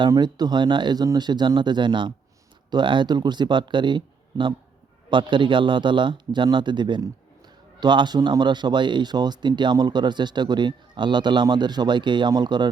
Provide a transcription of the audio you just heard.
তার মৃত্যু হয় না, এজন্য সে জান্নাতে যায় না। তো আয়াতুল কুরসি পাঠকারীকে আল্লাহ তাআলা জান্নাতে দিবেন। তো আসুন আমরা সবাই এই সহজ তিনটি আমল করার চেষ্টা করি। আল্লাহ তাআলা আমাদের সবাইকে এই আমল করার।